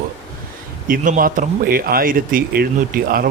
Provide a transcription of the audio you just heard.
ഇന്ന് മാത്രം 1760.